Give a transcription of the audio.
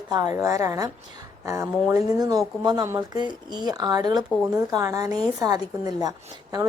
താഴ്വാരാണ്. മുകളിൽ നിന്ന് നോക്കുമ്പോൾ നമ്മൾക്ക് ഈ ആടുകൾ പോകുന്നത് കാണാനേ സാധിക്കുന്നില്ല. ഞങ്ങൾ.